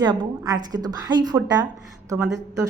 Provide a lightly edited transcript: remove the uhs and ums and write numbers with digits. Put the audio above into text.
যাব। আজকে তো ভাইফোঁটা, তোমাদের তো।